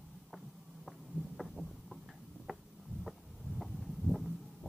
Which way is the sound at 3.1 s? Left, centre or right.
Centre.